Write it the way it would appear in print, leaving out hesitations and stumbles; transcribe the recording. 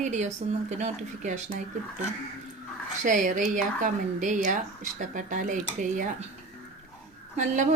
വീഡിയോസും നിങ്ങൾക്ക് നോട്ടിഫിക്കേഷനായി കിട്ടും. ഷെയർ ചെയ്യുക, കമൻറ്റ് ചെയ്യുക, ഇഷ്ടപ്പെട്ടാൽ ലൈക്ക് ചെയ്യുക. നല്ല.